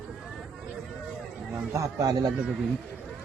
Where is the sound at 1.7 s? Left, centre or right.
Right.